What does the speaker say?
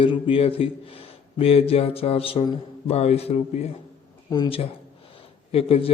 રૂપિયાથી 2422 રૂપિયા. ઊંઝા 1000.